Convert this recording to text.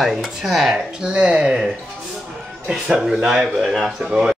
High-tech lift. It's unreliable and out of order.